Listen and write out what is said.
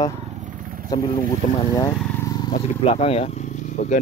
Sambil nunggu temannya masih di belakang ya. Bagian.